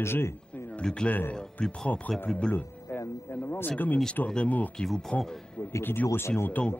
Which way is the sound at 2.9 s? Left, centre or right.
Left.